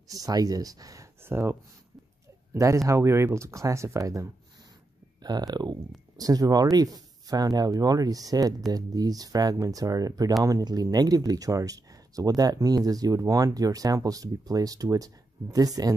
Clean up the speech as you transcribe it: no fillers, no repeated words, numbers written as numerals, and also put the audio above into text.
Sizes. So that is how we are able to classify them. Since we've already found out, we've already said that these fragments are predominantly negatively charged. So what that means is you would want your samples to be placed towards this end.